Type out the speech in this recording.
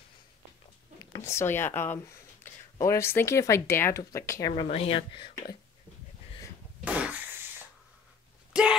So yeah, I was thinking if I dabbed with the camera in my hand, like, dab!